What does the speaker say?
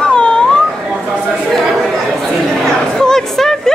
Aw. Looks so good.